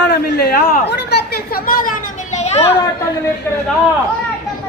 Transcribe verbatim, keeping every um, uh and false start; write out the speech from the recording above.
இல்லையா? குடும்பத்தில் சமாதானம் இல்லையா? போராட்டங்கள் இருக்கிறதா? போராட்டம்.